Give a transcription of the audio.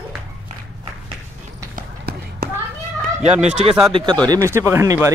यार मिष्टी के साथ दिक्कत हो रही है, मिष्टी पकड़ नहीं पा रही।